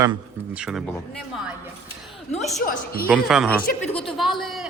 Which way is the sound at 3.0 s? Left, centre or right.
Centre.